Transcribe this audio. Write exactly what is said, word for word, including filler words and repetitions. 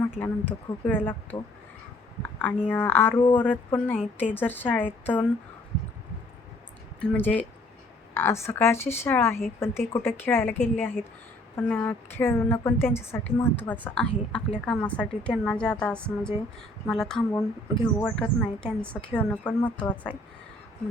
म्हटल्यानंतर खूप वेळ लागतो. आणि आरू ओरत पण नाही. ते जर शाळेतून म्हणजे सकाळची शाळा आहे, पण ते कुठे खेळायला गेले आहेत. पण खेळणं पण त्यांच्यासाठी महत्त्वाचं आहे. आपल्या कामासाठी त्यांना जादा असं म्हणजे मला थांबवून घेऊ वाटत नाही. त्यांचं खेळणं पण महत्त्वाचं आहे.